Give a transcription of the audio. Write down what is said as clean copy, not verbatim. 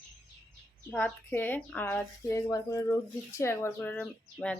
ভাত খেয়ে আর আজকে একবার করে রোদ দিচ্ছে, একবার করে।